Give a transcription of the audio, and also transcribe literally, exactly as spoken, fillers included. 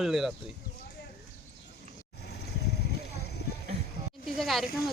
रात्री. तिचा कार्यक्रम.